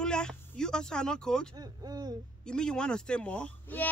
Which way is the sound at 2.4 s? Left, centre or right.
Centre.